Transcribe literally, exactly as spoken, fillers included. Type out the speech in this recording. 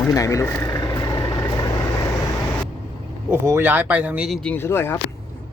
ที่ไหนไม่รู้ โอ้โห ย้ายไปทางนี้จริงๆซะด้วยครับ